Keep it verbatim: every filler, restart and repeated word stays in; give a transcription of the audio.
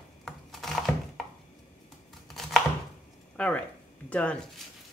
All right, done.